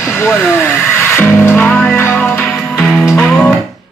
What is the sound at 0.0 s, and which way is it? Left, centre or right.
Music, left.